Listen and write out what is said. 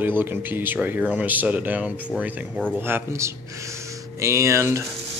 Looking piece right here. I'm going to set it down before anything horrible happens. And